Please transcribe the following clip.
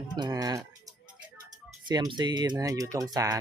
นะฮะ เซียมซีนะฮะอยู่ตรงศาล